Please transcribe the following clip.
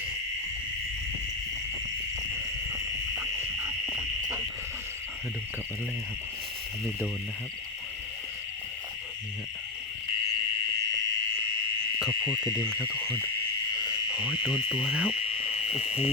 มาดูกับอันแรกครับไม่โดนนะครับ นี่ฮะ ข้าวโพดกระเด็นครับทุกคน โอ้ยโดนตัวแล้ว โอ้โห